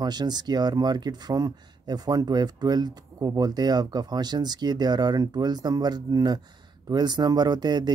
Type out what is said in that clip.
Functions key are marked from F1 to F12 को बोलते हैं आपका फंक्शंस की। There are 12 number होते हैं।